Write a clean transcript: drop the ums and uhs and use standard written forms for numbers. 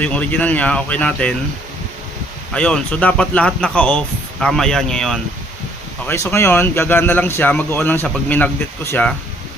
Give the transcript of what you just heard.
Yung original niya, okay natin. Ayun, so dapat lahat naka-off. Tama yan ngayon. Okay, so ngayon, gagana lang siya, mag-on lang siya pag minagnet ko siya.